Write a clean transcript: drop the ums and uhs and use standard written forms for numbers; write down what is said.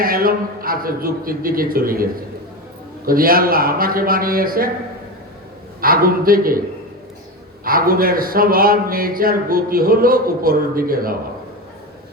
এলম আছে, যুক্তির দিকে চলে গেছে। আল্লাহ আমাকে বানিয়েছে আগুন থেকে, আগুনের স্বভাব নেচার গতি হলো উপরের দিকে যাওয়া।